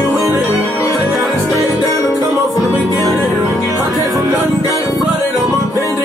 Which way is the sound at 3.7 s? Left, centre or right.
Right.